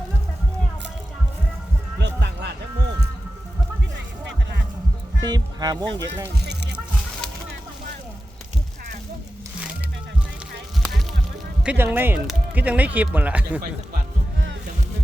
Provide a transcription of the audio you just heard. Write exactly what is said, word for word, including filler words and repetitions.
เริ่มตั้งร้านจักโมง ที่หาโมงเย็นแล้ว คือจังในคือจังในคลิปหมดละ อยากไปสักวันเนาะจัง